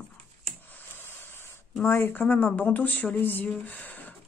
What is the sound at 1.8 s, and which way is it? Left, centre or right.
Speech, left.